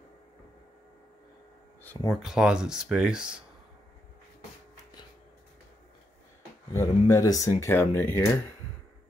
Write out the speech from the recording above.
Some more closet space. We got a medicine cabinet here.